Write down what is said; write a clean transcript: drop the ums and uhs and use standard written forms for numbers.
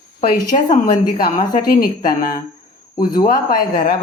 पैशासंबंधी कामासाठी निघताना उजवा पाय घराबाहेर.